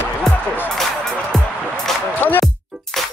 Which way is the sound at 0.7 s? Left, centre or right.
Centre.